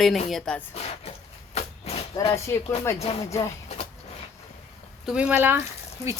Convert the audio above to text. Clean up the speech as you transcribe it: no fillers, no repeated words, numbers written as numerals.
नाही आहेत आज. तर अशी एकूण मज्जा मज्जा आहे. तुम्ही मला.